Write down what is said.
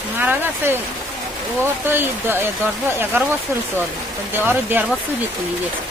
মারা গেছে ও তো এই 10-11 বছর চলে, ওর 1.5 বছর বেঁচে গেছে।